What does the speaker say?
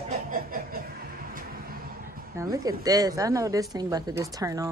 Now look at this. I know this thing about to just turn on.